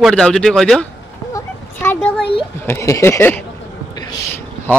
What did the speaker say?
କୁଆଡ଼େ ଯାଉଛ ଟିକେ କହିଦିଅ।